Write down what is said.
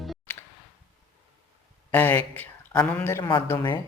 এক, আনন্দের মাধ্যমে।